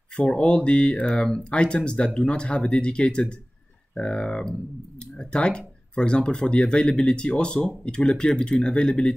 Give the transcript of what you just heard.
For all the items that do not have a dedicated tag, for example, for the availability also, it will appear between availability.